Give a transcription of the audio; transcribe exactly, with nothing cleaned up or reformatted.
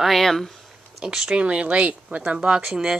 I am extremely late with unboxing this.